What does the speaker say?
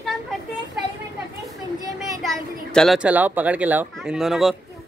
काम करते हैं, एक्सपेरिमेंट करते हैं, इस पिंजरे में डाल के देखते। चलो अच्छा लाओ, पकड़ के लाओ इन दोनों को।